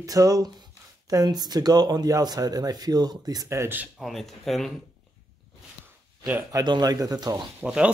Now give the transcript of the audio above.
Toe tends to go on the outside and I feel this edge on it, and yeah, I don't like that at all. What else?